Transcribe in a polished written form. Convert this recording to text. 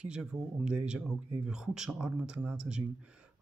Kies ervoor om deze ook even goed zijn armen te laten zien.